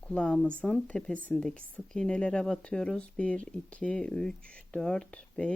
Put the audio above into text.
Kulağımızın tepesindeki sık iğnelere batıyoruz. 1, 2, 3, 4, 5.